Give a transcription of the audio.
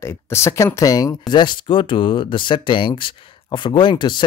The second thing, just go to the settings. After going to